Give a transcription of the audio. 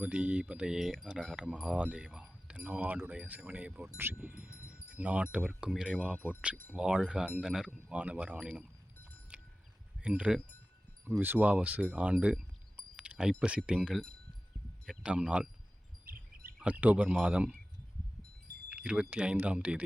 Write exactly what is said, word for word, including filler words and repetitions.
பார்வதீபதையே அரஹர மகாதேவா. தென்னாடுடைய சிவனே போற்றி, எந்நாட்டவர்க்கும் இறைவா போற்றி. வாழ்க அந்தணர் வானவரானினும். இன்று விசுவாவசு ஆண்டு ஐப்பசி திங்கள் எட்டாம் நாள், அக்டோபர் மாதம் இருபத்தி ஐந்தாம் தேதி.